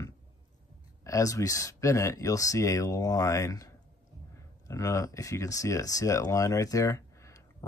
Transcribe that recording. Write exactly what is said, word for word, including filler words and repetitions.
As we spin it, you'll see a line. I don't know if you can see it. See that line right there?